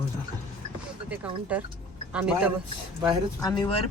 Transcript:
ते काउंटर आम्ही तर बाहेरच. आम्ही वर.